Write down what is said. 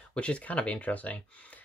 Which is kind of interesting.